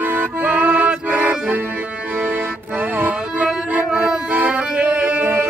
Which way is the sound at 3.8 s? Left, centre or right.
Centre.